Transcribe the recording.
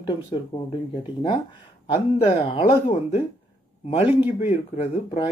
Symptoms இருக்கும் அப்படின்னு கேட்டிங்கன்னா, அந்த அழகு வந்து மழுங்கி போய் இருக்கிறது.